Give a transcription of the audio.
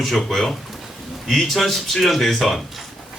주셨고요. 2017년 대선.